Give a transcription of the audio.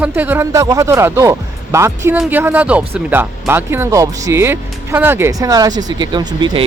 선택을 한다고 하더라도 막히는 게 하나도 없습니다. 막히는 거 없이 편하게 생활하실 수 있게끔 준비되어.